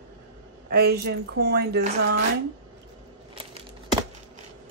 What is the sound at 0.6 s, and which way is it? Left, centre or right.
Speech, right.